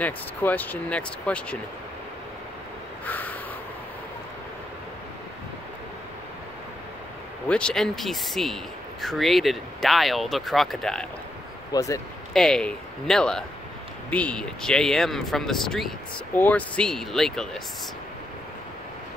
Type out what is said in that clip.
Next question, next question. Which NPC created Dial the Crocodile? Was it A, Nella, B, JM from the Streets, or C, Legolas?